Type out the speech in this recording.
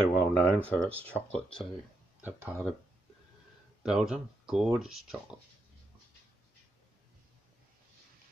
Well known for its chocolate too. That part of Belgium, gorgeous chocolate.